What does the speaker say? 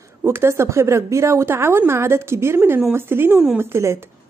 واكتسب خبرة كبيرة وتعاون مع عدد كبير من الممثلين والممثلات.